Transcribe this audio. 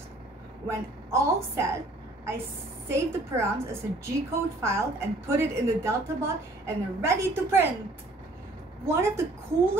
When all set, I save the params as a G-code file and put it in the DeltaBot and ready to print. One of the coolest